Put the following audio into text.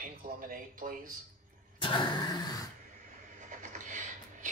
Pink lemonade, please.